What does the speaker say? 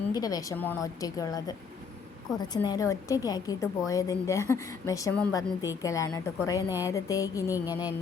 ഭയങ്കര വിഷമമാണ് ഒറ്റയ്ക്കുള്ളത്. കുറച്ച് നേരം ഒറ്റയ്ക്കാക്കിയിട്ട് പോയതിന്റെ വിഷമം പറഞ്ഞ് തീർക്കലാണ് കേട്ടോ. കുറേ നേരത്തേക്ക് ഇനി ഇങ്ങനെ.